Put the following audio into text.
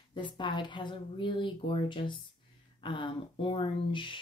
This bag has a really gorgeous orange.